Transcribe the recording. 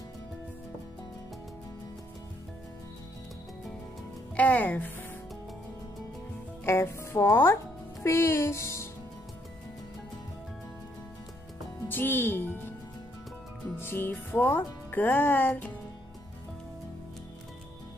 F. F for fish. G. G for girl.